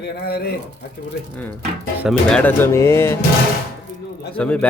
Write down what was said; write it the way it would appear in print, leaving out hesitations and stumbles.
ಸ್ವಾಮಿ ಬೇಡ ಸ್ವಾಮಿ, ಸ್ವಾಮಿ.